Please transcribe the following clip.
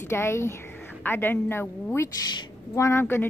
Today, I don't know which one I'm going to